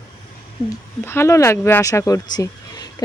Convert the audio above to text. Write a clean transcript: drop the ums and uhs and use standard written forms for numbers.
ভালো লাগবে আশা করছি।